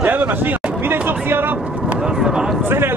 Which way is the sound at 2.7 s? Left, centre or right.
Right.